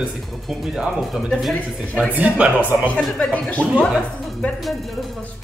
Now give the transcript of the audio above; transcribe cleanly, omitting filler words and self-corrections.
Ich pumpe mir die Arme auf, damit die Mädels das sehen. Man sieht man doch, sag mal. Ich hätte bei dir geschworen, dass du so Badminton oder sowas spielst.